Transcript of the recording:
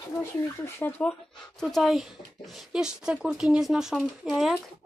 Gasi mi tu światło. Tutaj jeszcze te kurki nie znoszą jajek.